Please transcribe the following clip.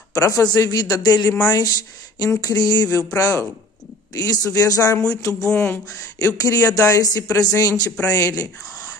Para fazer a vida dele mais incrível, para isso, viajar é muito bom. Eu queria dar esse presente para ele.